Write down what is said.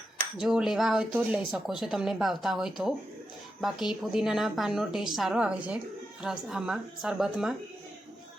જો લેવા હોય તો જ લઈ શકો છો, તમને ભાવતા હોય તો. બાકી ફુદીનાના પાનનો ટેસ્ટ સારો આવે છે રસ આમાં શરબતમાં.